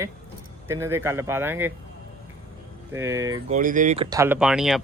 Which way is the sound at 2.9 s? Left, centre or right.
Centre.